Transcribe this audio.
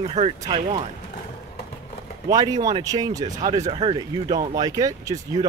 Hurt Taiwan? Why do you want to change this? How does it hurt it? You don't like it? Just you